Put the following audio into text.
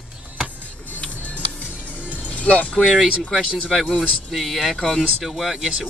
A lot of queries and questions about will the aircon still work. Yes, it